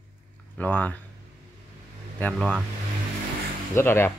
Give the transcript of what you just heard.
Loa, tem loa rất là đẹp.